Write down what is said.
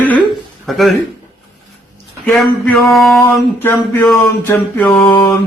Champion, champion, champion.